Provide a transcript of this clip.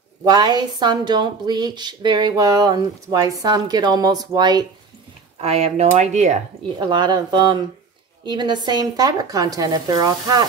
Why some don't bleach very well and why some get almost white, I have no idea. A lot of them, even the same fabric content, if they're all cotton.